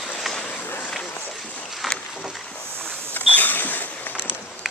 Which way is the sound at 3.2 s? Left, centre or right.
Left.